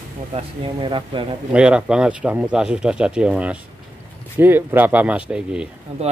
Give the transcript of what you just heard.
Mutasinya merah banget. Merah banget, sudah mutasi, sudah jadi ya Mas. Ini berapa Mas iki? Untuk